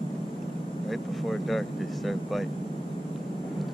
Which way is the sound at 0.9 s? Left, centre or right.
Centre.